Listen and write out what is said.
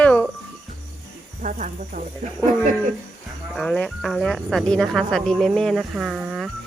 ว ท่าทางก็เศร้า เอาแล้วเอาแล้วสวัสดีนะคะ สวัสดีแม่ๆนะคะ